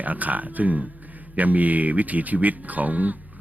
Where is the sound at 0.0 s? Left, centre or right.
Right.